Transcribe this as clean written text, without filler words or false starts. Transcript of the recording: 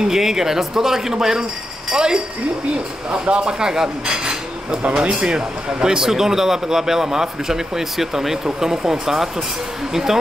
Ninguém, cara. Nossa, toda hora aqui no banheiro. Olha aí, limpinho. Dava pra cagar. Eu tava limpinho. Conheci o dono da La Bella Máfia, ele já me conhecia também, trocamos contato. Então,